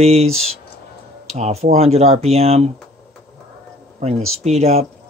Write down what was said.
Degrees, 400 RPM. Bring the speed up.